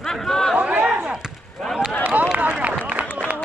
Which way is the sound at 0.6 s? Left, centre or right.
Right.